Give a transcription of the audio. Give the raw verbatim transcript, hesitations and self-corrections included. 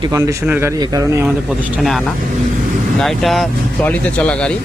কন্ডিশনের গাড়ি, এ কারণেই আমাদের প্রতিষ্ঠানে আনা। গাড়িটা ট্রলিতে চলা গাড়ি।